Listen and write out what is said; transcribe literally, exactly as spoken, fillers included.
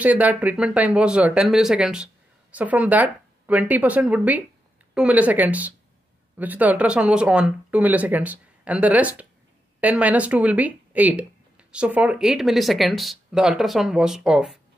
Say that treatment time was uh, ten milliseconds. So from that twenty percent would be two milliseconds, which the ultrasound was on, two milliseconds, and the rest ten minus two will be eight. So for eight milliseconds the ultrasound was off.